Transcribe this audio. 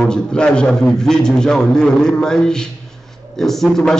De trás, já vi vídeo, já olhei, mas eu sinto mais.